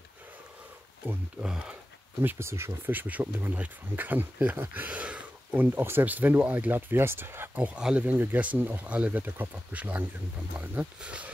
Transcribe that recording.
Und für mich bist du schon Fisch mit Schuppen, den man leicht fangen kann. Ja. Und auch selbst wenn du aalglatt wärst, auch Aale werden gegessen, auch Aale wird der Kopf abgeschlagen irgendwann mal. Ne?